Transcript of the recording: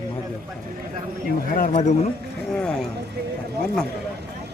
Har Har Mahadev म्हणून. हा, मन.